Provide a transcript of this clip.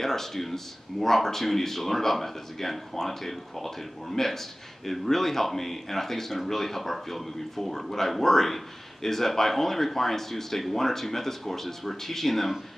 Get our students more opportunities to learn about methods, again, quantitative, qualitative, or mixed. It really helped me, and I think it's going to really help our field moving forward. What I worry is that by only requiring students to take one or two methods courses, we're teaching them